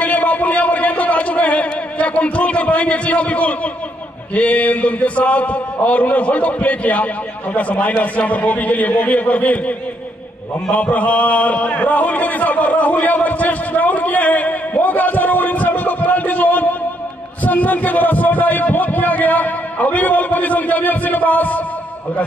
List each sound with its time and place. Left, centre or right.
0.0 s music: left
4.4 s a man's voice: left